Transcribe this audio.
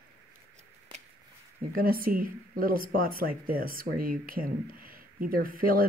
You're going to see little spots like this where you can either fill it